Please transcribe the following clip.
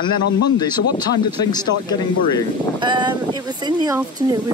And then on Monday, so what time did things start getting worrying? It was in the afternoon. We